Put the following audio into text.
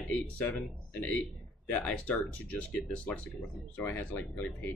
8, 7, and 8 that I start to just get dyslexic with them. So I have to like really pay